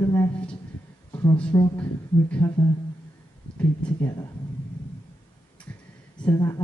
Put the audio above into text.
The left, cross rock, recover, feet together. So that